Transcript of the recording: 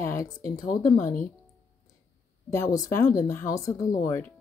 Bags and told the money that was found in the house of the Lord.